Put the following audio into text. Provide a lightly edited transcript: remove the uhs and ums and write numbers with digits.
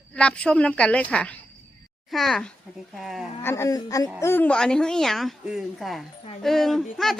รับชมน้ำกันเลยค่ะ ค่ะ สวัสดีค่ะ อันอึ้งบอกอันนี้เฮ้ยหยัง อึ่งค่ะ อึ้งมา